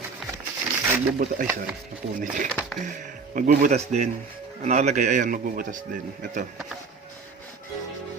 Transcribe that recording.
Magbubutas, ay sorry, napunit. Magbubutas din. Ang nakalagay, ayan, magbubutas din. Ito.